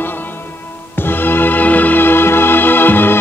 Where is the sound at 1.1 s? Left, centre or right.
Left.